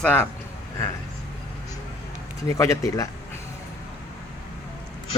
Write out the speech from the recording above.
ทราบ ทีนี้ก็จะติดละ